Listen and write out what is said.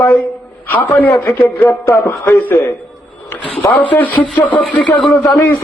হাপানিয়া থেকে গ্রেপ্তার হয়েছে। ভারতের শীর্ষ পত্রিকাগুলো জানিয়েছে।